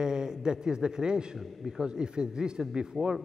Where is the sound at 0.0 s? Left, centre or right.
Centre.